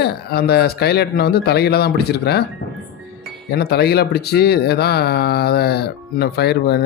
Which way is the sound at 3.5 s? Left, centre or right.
Left.